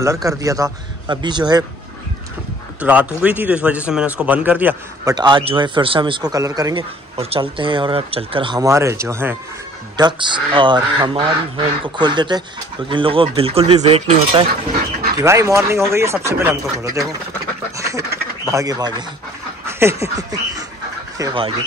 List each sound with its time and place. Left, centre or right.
0.0 s a man's voice: centre
2.8 s a man's voice: centre
17.7 s duck: centre
18.4 s a man's voice: centre